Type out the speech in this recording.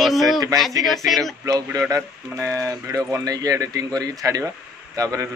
ସେଥିପାଇଁ ଶୀଘ୍ର ଶୀଘ୍ର ବ୍ଲଗ୍ ଭିଡ଼ିଓଟା ମାନେ ଭିଡ଼ିଓ ବନେଇକି ଏଡ଼ିଟିଂ କରିକି ଛାଡ଼ିବା। ତାପରେ।